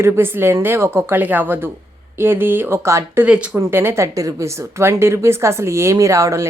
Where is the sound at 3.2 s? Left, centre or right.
Centre.